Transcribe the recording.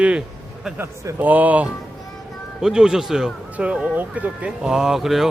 안녕하세요. 와, 언제 오셨어요? 저 엊그저께. 아, 그래요?